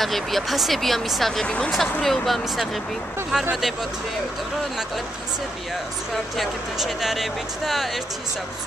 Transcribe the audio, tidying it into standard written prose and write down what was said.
მისაღებია, ფასებია მისაღები, მომსახურეობაა მისაღები. ფარმადეპოთი, იმიტომ რომ ნაკლები ფასებია სხვა აფთიაქებთან შედარებით და ერთი ის აქვს.